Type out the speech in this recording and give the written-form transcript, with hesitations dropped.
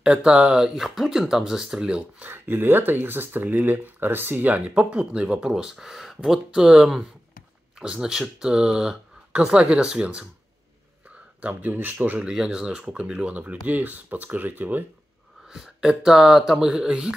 Это их Путин там застрелил или это их застрелили россияне? Попутный вопрос. Вот, значит, концлагерь Освенцим. Там, где уничтожили, я не знаю, сколько миллионов людей, подскажите вы. Это там их